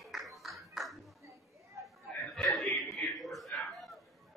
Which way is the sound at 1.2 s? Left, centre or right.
Right.